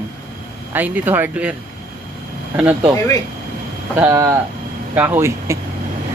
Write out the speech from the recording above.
Ay, hindi to hardware. Ano to? Highway. Sa kahoy.